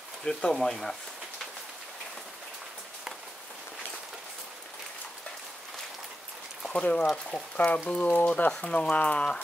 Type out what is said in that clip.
ると思います。これは小株を出すのが。